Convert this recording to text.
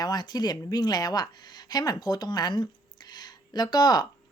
อะที่เหรียญมันวิ่งแล้วอะให้หมั่นโพสต์ตรงนั้น แล้วก็